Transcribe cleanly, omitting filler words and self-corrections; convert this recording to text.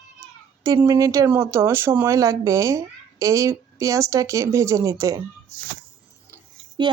3 মিনিটের মতো সময় লাগবে এই পেঁয়াজটাকে ভেজে নিতে।